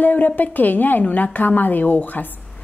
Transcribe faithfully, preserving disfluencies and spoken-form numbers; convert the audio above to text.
Liebre pequeña en una cama de hojas.